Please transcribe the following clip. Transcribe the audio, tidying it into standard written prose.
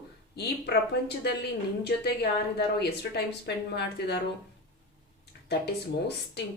ಈ ಪ್ರಪಂಚದಲ್ಲಿ ನಿನ್ನ ಜೊತೆಗೆ ಯಾರಿದಾರೋ, ಎಷ್ಟು time spend ಮಾಡ್ತಿದಾರೋ, that is most.